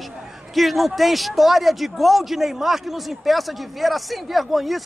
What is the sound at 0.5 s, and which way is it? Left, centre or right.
A man's voice, centre.